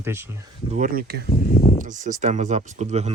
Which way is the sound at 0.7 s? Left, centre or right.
Right.